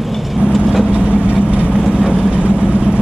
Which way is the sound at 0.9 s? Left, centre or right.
Right.